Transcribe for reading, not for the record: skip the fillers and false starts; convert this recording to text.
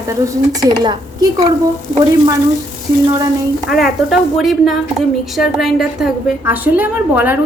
আদা রসুন ছেলা। কি করব, গরিব মানুষ, শিলনোড়া নেই। আর এতটাও গরিব না যে মিক্সার গ্রাইন্ডার থাকবে। আসলে আমার বলার